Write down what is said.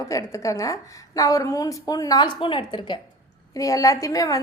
எடுத்துக்கோங்க. நான் ஒரு 3 ஸ்பூன் 4 ஸ்பூன் எடுத்திருக்கேன். இது எல்லாத்தையுமே.